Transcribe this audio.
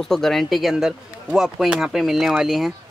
दोस्तों गारंटी के अंदर वो आपको यहाँ पे मिलने वाली हैं।